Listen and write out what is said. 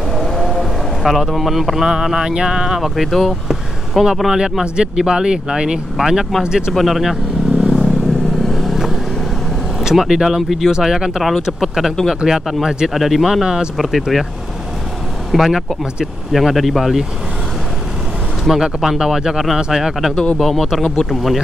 Kalau teman-teman pernah nanya waktu itu, kok nggak pernah lihat masjid di Bali? Nah ini banyak masjid sebenarnya. Cuma di dalam video saya kan terlalu cepet, kadang tuh nggak kelihatan masjid ada di mana seperti itu ya. Banyak kok masjid yang ada di Bali. Cuma nggak kepantau aja karena saya kadang tuh bawa motor ngebut teman-teman ya.